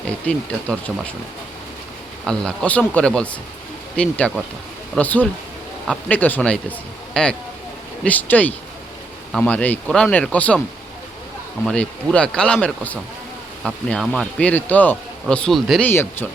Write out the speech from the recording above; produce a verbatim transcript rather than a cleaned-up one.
এই তিনটা তর্জমা শুনে আল্লাহ কসম করে বলছে তিনটা কথা রসুল আপনাকে শোনাইতেছি। এক, নিশ্চয়ই আমার এই কোরআনের কসম, আমার এই পুরা কালামের কসম, আপনি আমার প্রেরিত রসুলদেরই একজন।